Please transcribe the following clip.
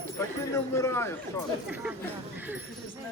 Такі не вмирають, що ти?